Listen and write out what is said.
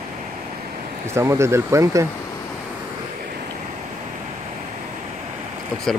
Estamos desde el puente.